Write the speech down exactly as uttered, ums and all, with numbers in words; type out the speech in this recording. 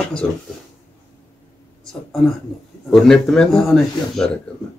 Turibdi. Ana. Ko'rinyaptimi endi? Ana, yaxshi. Barakalla.